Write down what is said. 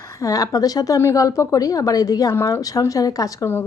হ্যাঁ, আপনাদের সাথে আমি গল্প করি, আবার এদিকে আমার সংসারের কাজকর্ম।